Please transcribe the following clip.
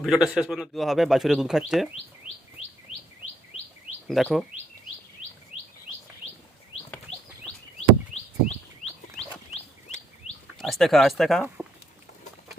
ভিডিওটা শেষ পর্যন্ত দেওয়া হবে। বাছুরে দুধ খাচ্ছে, দেখো। আস্তে খা, আস্তে খা।